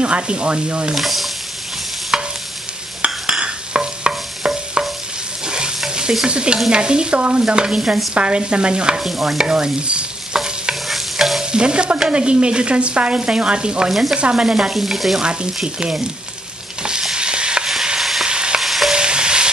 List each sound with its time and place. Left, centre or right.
0.0 s stir: right
0.9 s frying: centre
2.1 s stir: centre
3.3 s stir: right
9.0 s frying: centre
9.4 s stir: right
10.9 s stir: centre
11.5 s stir: right
13.8 s frying: centre
14.1 s stir: right
14.7 s frying: centre
15.2 s stir: centre
18.6 s stir: centre
18.9 s stir: right